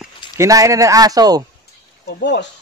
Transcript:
Kinain na ng aso. Ubos.